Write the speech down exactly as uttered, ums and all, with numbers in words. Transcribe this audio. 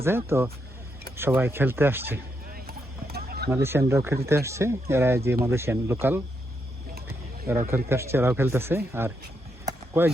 তো সবাই খেলতে আসছে, মালয়েশিয়ানরাও খেলতে আসছে। এরা যে মালয়েশিয়ান লোকাল, এরাও খেলতে আসছে, এরাও খেলতেছে। আর কয়েক।